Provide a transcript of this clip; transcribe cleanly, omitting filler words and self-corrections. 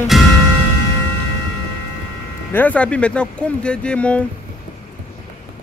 Les gens s'habillent maintenant comme des démons.